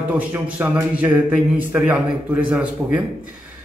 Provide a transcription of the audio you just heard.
Wartością przy analizie tej ministerialnej, o której zaraz powiem.